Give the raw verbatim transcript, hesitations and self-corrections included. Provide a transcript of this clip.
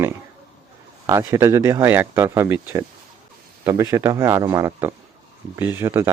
নেই। আর সেটা যদি হয় একতরফা বিচ্ছেদ, তবে সেটা হয় আরও মারাত্মক, বিশেষত।